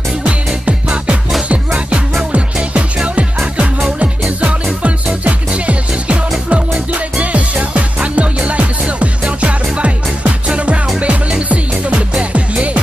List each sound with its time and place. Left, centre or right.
0.7 s music: right
4.8 s music: right
5.5 s music: right